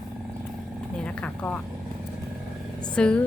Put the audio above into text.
นี่นะคะก็ ซื้อ